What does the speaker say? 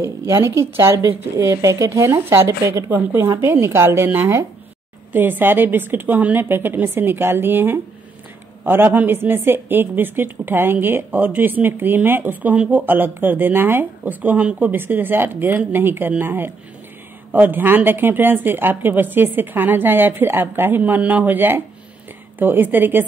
यानी कि 4 पैकेट है ना, 4 पैकेट को हमको यहाँ पे निकाल लेना है। तो ये सारे बिस्किट को हमने पैकेट में से निकाल लिए हैं और अब हम इसमें से एक बिस्किट उठाएंगे और जो इसमें क्रीम है उसको हमको अलग कर देना है, उसको हमको बिस्किट के साथ ग्राइंड नहीं करना है। और ध्यान रखें फ्रेंड्स कि आपके बच्चे इससे खाना जाए या फिर आपका ही मन ना हो जाए। तो इस तरीके से।